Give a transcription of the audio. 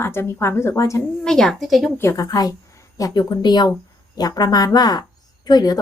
อาจจะมีความรู้สึกว่าฉันไม่อยากที่จะยุ่งเกี่ยวกับใคร อยากอยู่คนเดียว อยากประมาณว่าช่วยเหลือตัว